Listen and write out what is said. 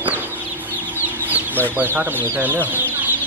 Đây, quay sát cho mọi người xem nhé.